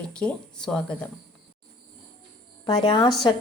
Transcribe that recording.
സ്വാഗതം. പരാശക്തി.